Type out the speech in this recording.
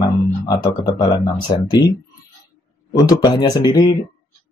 6 atau ketebalan 6 cm. Untuk bahannya sendiri